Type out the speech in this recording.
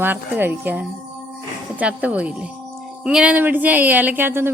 വറുത്ത് കഴിക്കാൻ. ചത്തുപോയില്ലേ? ഇങ്ങനെ ഒന്ന് പിടിച്ചാ ഈ ഇലക്കകത്തൊന്ന്.